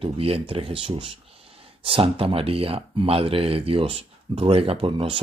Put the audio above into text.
Tu vientre Jesús. Santa María, Madre de Dios, ruega por nosotros.